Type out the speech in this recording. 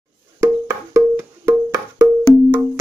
(no speech)